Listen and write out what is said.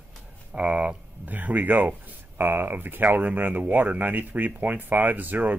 There we go. Of the calorimeter and the water, 93.50